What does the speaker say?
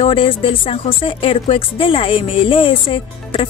Del San José Earthquakes de la MLS.